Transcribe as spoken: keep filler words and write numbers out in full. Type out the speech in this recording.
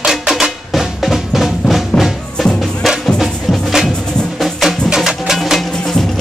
(no speech)